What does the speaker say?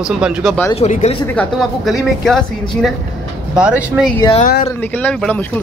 मौसम बन चुका, बारिश हो रही है। गली से दिखाता हूँ आपको गली में क्या सीन है। बारिश में यार निकलना भी बड़ा मुश्किल।